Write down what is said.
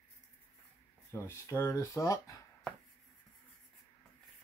So I stir this up.